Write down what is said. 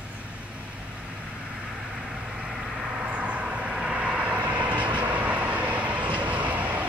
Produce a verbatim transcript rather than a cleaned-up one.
(no speech)